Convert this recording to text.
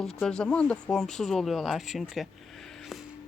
Oldukları zaman da formsuz oluyorlar çünkü.